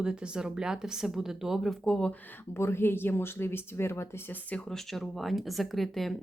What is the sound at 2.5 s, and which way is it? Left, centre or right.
Speech, left.